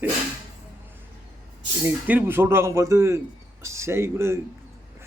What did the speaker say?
இன்றைக்கி தீர்ப்பு சொல்கிறாங்க பார்த்து சை கூட.